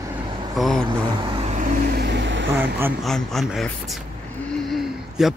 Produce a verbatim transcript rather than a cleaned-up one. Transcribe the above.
Oh no. I'm, I'm, I'm, I'm effed. Yep.